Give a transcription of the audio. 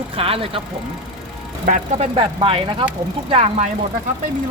กค้าเลยครับผม แบตก็เป็นแบตใหม่นะครับผมทุกอย่างใหม่หมดนะครับไม่มี